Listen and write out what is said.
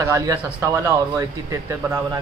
लगा लिया सस्ता वाला और वो इतनी तेज तेज बना बना।